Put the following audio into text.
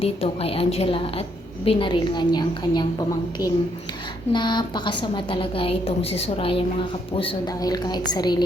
Dito kay Angela at binaril nga niya ang kanyang pamangkin. Napakasama talaga itong si Soraya, mga kapuso, dahil kahit sarili